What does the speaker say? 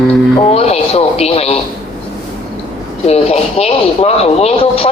โอ้ย ให้โชคดี ให้ถืก ให้เฮงอีกเนาะ ให้เฮงทุกค